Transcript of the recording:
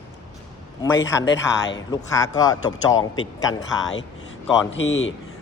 ไม่ทันได้ถ่ายลูกค้าก็จบจองปิดการขายก่อนที่